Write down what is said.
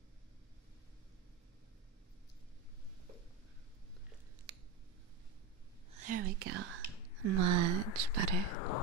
There we go. Much better.